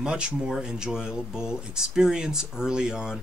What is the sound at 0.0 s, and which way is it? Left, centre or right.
Speech, centre.